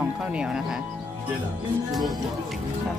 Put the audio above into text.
ของข้าวเหนียวนะคะ